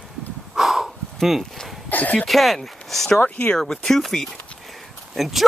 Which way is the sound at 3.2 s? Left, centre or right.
Left.